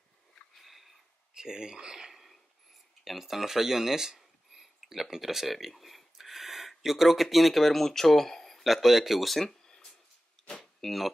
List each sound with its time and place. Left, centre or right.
0.6 s sniff: centre
1.3 s speech: centre
2.0 s a sound: centre
3.0 s speech: centre
8.6 s speech: centre
10.6 s a sound: centre